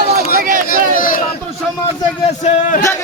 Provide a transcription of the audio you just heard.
ছাত্র সমাজ জেগেছে।